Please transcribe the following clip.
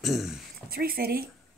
350.